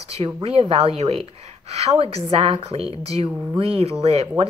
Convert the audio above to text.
To reevaluate how exactly do we live? What